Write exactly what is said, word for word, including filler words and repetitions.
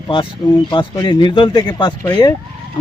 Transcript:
Pass pass করিয়ে, নির্দল থেকে পাস করিয়ে।